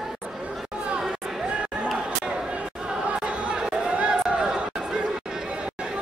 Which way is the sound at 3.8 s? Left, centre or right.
Right.